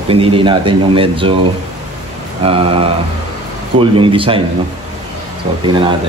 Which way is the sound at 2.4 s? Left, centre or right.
Centre.